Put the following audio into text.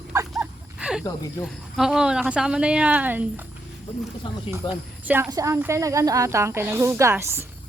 Ikaw, video. Oo, nakasama na yan. Ba't hindi kasama si Ivan? Si Uncle nag-ano ata, Uncle, naghugas.